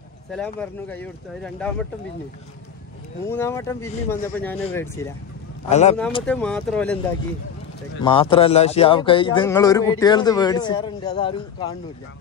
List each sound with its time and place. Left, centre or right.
0.3 s speech: centre
3.3 s a man's voice: centre
5.7 s speech: centre
6.2 s speech: centre
8.0 s a man's voice: centre